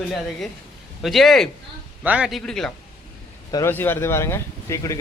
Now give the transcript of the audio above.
இல்லை அதுக்கு. விஜய் வாங்க, டீ குடிக்கலாம். ரோசி வருது பாருங்க, டீ குடிக்க.